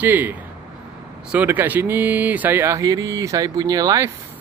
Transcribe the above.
Okay. So dekat sini saya akhiri saya punya live.